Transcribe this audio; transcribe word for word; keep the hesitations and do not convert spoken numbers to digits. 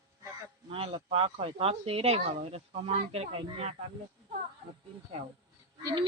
নাহলে পাক হয়, তার চেয়ে এটাই ভালো, এটা সমান করে খাই নিয়ে কাটলে তিন খাও।